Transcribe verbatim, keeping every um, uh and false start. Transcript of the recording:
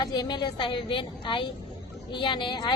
आज M L A Saheb when I इयाने.